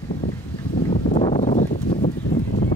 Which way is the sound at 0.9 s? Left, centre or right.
Left.